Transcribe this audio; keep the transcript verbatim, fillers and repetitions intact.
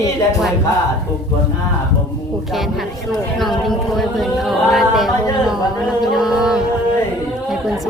และด้วยข้าทุกคนหน้าบ่มู ผูกแขนหักโศกน้องติงโทยเพิ่นออกมาแต่โรงหมอเนาะพี่น้อง ให้เพิ่น